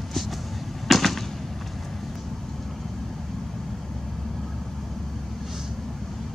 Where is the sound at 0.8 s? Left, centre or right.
Centre.